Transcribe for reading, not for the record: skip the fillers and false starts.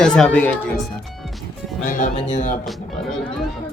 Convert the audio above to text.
Sabi kay Jessa. Malalaman niya na pag napanood niya.